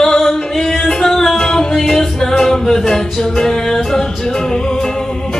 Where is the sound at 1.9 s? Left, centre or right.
Centre.